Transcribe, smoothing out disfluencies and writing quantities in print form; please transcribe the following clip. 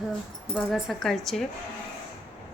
बघा सकाळचे.